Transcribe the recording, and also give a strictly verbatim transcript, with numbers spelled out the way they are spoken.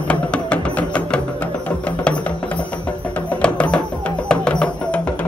(no speech)